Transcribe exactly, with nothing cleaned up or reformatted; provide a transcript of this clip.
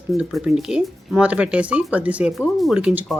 ఇప్పుడు పిండికి మూత పెట్టేసి కొద్దిసేపు ఉడికించుకోవాలి.